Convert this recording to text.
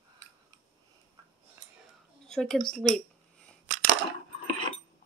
So I can sleep.